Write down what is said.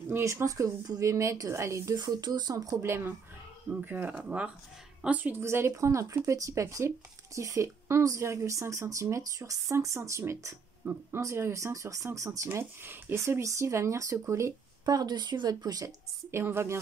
Mais je pense que vous pouvez mettre, allez, deux photos sans problème. Donc, à voir. Ensuite, vous allez prendre un plus petit papier qui fait 11,5 cm sur 5 cm. Donc 11,5 sur 5 cm. Et celui-ci va venir se coller par-dessus votre pochette. Et on va bien